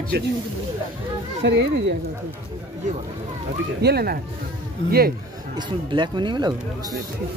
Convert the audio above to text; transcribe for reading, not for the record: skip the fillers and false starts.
Sir यही दीजिए sir, ये लेना है ये। इसमें ब्लैक में नहीं मिला?